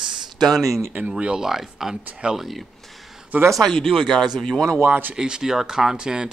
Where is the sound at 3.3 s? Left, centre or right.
Right.